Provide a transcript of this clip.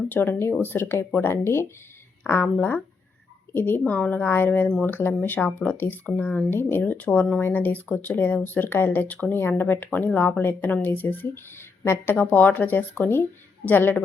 చూడండి, ఉసిరికాయ పొడి అండి, ఆమ్లా. ఇది మామూలుగా ఆయుర్వేద మూలికలు అమ్మే షాప్లో తీసుకున్నానండి. మీరు చూర్ణమైనా తీసుకోవచ్చు, లేదా ఉసిరికాయలు తెచ్చుకొని ఎండబెట్టుకొని లోపల విత్తనం తీసేసి మెత్తగా పౌడర్ చేసుకొని జల్లెడ.